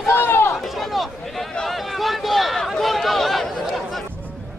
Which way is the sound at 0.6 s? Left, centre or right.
Centre.